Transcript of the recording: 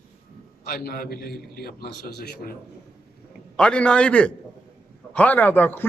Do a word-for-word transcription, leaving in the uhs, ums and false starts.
Ali abiyle ilgili yapılan sözleşme. Ali Naibi hala da.